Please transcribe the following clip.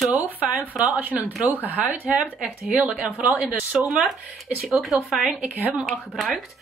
Zo fijn, vooral als je een droge huid hebt. Echt heerlijk. En vooral in de zomer is hij ook heel fijn. Ik heb hem al gebruikt.